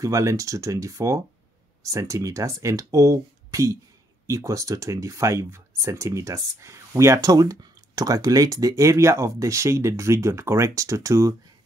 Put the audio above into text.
equivalent to 24 centimeters and OP equals to 25 centimeters. We are told to calculate the area of the shaded region, correct to 2